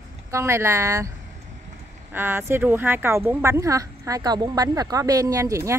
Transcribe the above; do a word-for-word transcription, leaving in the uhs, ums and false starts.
Con này là à, xe rùa hai cầu bốn bánh ha, hai cầu bốn bánh và có bên nha anh chị nha.